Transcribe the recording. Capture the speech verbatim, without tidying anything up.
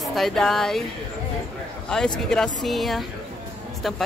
Tie-dye. Olha esse que gracinha. Estampa.